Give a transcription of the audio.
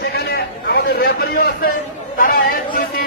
সেখানে আমাদের রেফারিও আছে, তারা 1, 2, 3।